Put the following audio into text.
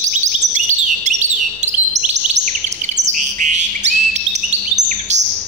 (no speech)